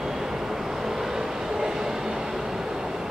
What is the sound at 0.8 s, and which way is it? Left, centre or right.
Vehicle, centre.